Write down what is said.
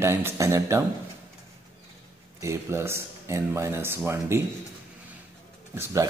Times nth term a plus n minus 1d, this bracket.